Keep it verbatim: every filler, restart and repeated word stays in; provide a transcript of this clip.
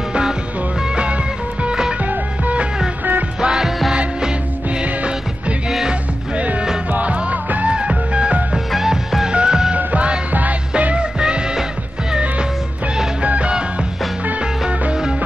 By the courthouse. White lightning's still the biggest thrill of all. White lightning's still the biggest thrill of all.